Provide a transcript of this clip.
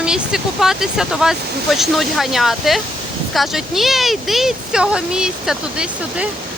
Місці купатися, то вас почнуть ганяти. Скажуть: "Ні, йдіть з цього місця туди-сюди".